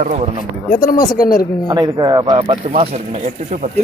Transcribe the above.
ரூபா வரும் முடியும். எத்தனை மாதம் கன்று இருக்குங்க? ஆனால் இதுக்கு 10 மாதம் இருக்குங்க. 8 to 10.